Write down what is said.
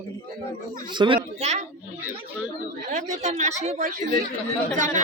ছবি।